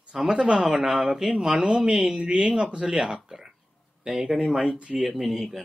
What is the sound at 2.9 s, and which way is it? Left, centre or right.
Speech, centre.